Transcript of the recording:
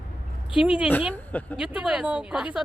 김희재님 유튜버였습니다. 거기서.